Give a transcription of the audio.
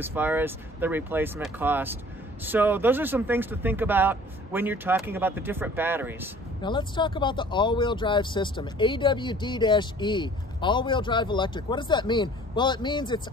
As far as the replacement cost. So those are some things to think about when you're talking about the different batteries. Now let's talk about the all-wheel drive system, AWD-E, all-wheel drive electric. What does that mean? Well, it means it's